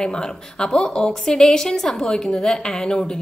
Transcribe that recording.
മാറും. അപ്പോൾ ഓക്സിഡേഷൻ സംഭവിക്കുന്നത് ആനോഡിലും.